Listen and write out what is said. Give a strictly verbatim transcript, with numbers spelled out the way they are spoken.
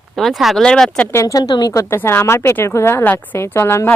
তোমার ছাগলের বাচ্চার টেনশন তুমি করতেছ, আর আমার পেটের ক্ষুধা লাগছে। চলো আমি।